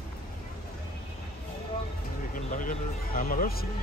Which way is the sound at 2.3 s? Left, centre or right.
Left.